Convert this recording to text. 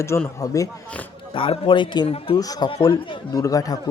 হবে, তারপরে কিন্তু সকল দুর্গা ঠাকুর।